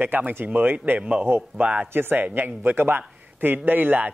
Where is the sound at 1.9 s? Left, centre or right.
Right.